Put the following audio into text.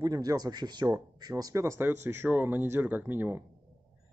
Будем делать вообще все. В общем, велосипед остается еще на неделю как минимум.